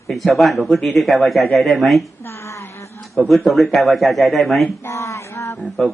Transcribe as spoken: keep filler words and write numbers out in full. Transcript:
เป็นชาวบ้านประพฤติดีด้วยกายวาจาใจได้ไหม ได้ครับ ประพฤติตรงด้วยกายวาจาใจได้ไหม ได้ครับ ประ